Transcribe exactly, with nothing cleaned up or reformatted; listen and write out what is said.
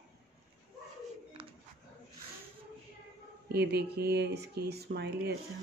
ये देखिए इसकी स्माइली। अच्छा।